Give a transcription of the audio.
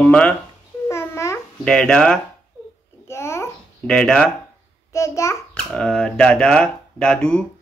मम्मा, मामा, डैडा, डैडा, दादा, दादू।